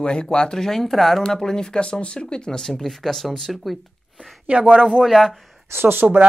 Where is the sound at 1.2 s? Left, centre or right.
Centre.